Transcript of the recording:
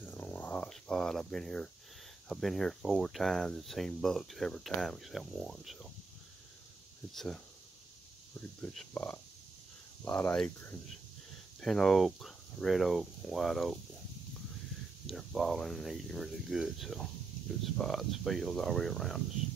On a hot spot. I've been here 4 times and seen bucks every time except one. So it's a pretty good spot. A lot of acorns, pin oak, red oak, white oak. They're falling and eating really good. So good spots, fields all the way around us.